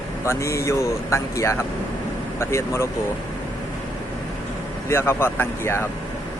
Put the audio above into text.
ตอนนี้อยู่ตังเกียครับ ประเทศโมร็อกโก เรือเข้า port ตังเกียครับ